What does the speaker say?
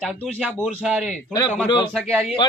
ચાલતું છે આ બોર સારે થોડું તમારે ઘર શકે આરીએ.